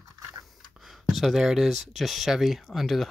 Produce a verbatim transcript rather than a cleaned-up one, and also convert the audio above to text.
So there it is, just Chevy under the